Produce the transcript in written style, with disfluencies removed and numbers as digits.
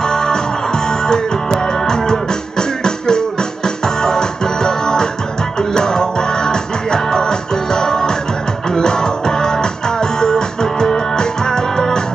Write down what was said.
I love my girl, I love.